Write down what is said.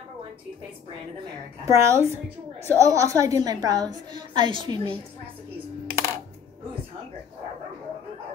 Brows. So, oh, also I did my brows. I streaming. Who's hungry?